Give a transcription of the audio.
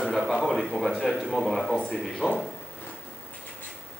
De la parole et qu'on va directement dans la pensée des gens.